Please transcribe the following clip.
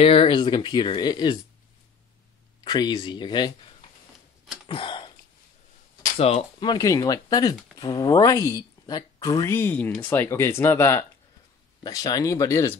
Here is the computer. It is crazy, okay? So, I'm not kidding, like, that is bright. That green. It's like, okay, it's not that shiny, but it is.